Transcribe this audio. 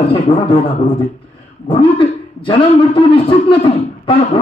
છે ગુરુદેવના ગુરુદેવ. ગુરુ જન્મ મૃત્યુ નિશ્ચિત નથી, પણ.